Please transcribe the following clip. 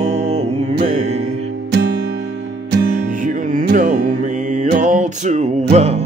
Me, you know me all too well.